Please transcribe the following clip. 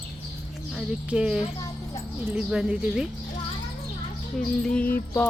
ಅದಕ್ಕೆ ಇಲ್ಲಿಗೆ ಬಂದಿದ್ದೀವಿ. ಇಲ್ಲಿ.